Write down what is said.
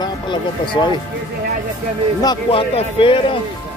Para levar o pessoal aí. Na quarta-feira.